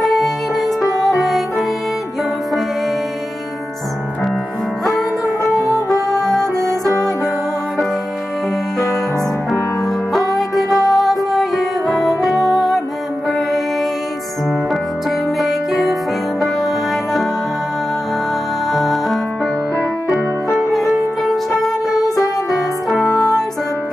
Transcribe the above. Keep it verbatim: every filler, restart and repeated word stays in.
Rain is blowing in your face, and the whole world is on your case, I could offer you a warm embrace to make you feel my love. When evening shadows and the stars appear.